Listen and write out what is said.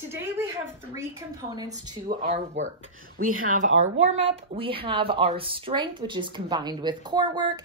Today we have three components to our work. We have our warm-up, we have our strength, which is combined with core work,